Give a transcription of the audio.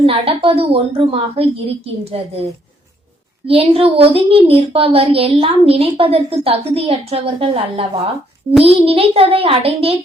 நடப்பது ஒன்றுமாக இருக்கின்றது என்று ஒதுங்கி நிற்பவர் எல்லாம் நினைப்பதற்கு தகுதியற்றவர்கள் அல்லவா? நீ நினைத்ததை அடைந்தே.